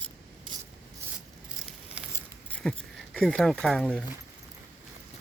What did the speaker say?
ขึ้นข้างทางเลยครับ